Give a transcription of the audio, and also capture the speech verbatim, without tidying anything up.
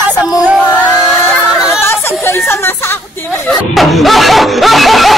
Semua. Sing gak iso masak aku dhewe.